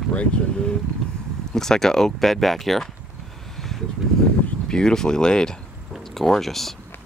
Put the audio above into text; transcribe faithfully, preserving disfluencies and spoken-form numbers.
Brakes are new. Looks like an oak bed back here. Just refinished. Beautifully laid. It's gorgeous.